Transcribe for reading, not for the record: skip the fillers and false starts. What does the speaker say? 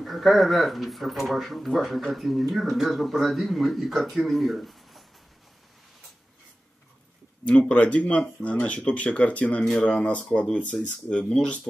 Какая разница в вашей картине мира между парадигмой и картиной мира? Ну, парадигма, значит, общая картина мира, она складывается из множества.